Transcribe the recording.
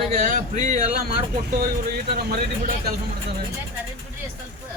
Free ಎಲ್ಲ ಮಾಡಿಕೊಟ್ಟು ಇವರು ಈ ತರ ಮರ್ಯಾದೆ ಬಿಡೋ ಕೆಲಸ ಮಾಡ್ತಾರೆ. ಬಿಡ್ರಿ ಸ್ವಲ್ಪ.